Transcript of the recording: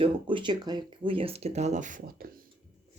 Цього кущика, яку я скидала фото.